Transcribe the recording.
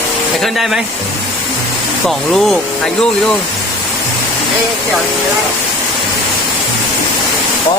ไมเคิลได้ไหม สองลูกอีกลูกอีกลูก เอ๊ะเกี่ยวไม่ได้ พอ